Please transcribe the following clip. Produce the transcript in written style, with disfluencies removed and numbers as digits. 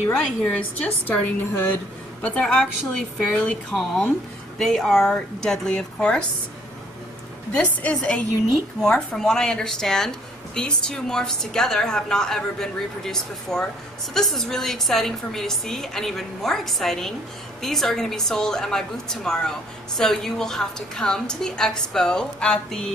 Right here is just starting to hood, but they're actually fairly calm. They are deadly, of course. This is a unique morph from what I understand. These two morphs together have not ever been reproduced before, so this is really exciting for me to see, and even more exciting, these are going to be sold at my booth tomorrow. So you will have to come to the expo at the